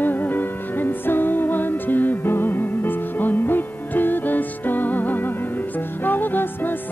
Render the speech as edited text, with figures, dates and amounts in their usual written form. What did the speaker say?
And so on to Mars, onward to the stars. All of us must.